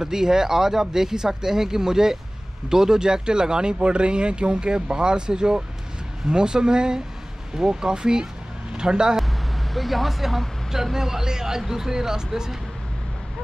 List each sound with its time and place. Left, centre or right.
0.0 s speech: centre
9.8 s speech: centre